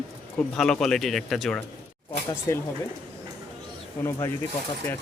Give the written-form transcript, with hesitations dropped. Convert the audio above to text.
খুব ভালো কোয়ালিটির একটা জোড়া। ককা সেল হবে, কোনো ভাই যদি ককা পেয়ার।